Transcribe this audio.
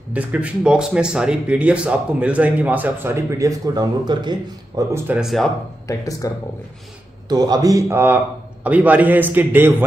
Description box में सारी PDFs आपको मिल जाएंगी, वहां से आप सारी पीडीएफ्स को डाउनलोड करके और उस तरह से आप प्रैक्टिस कर पाओगे। तो अभी बारी है इसके डे 1।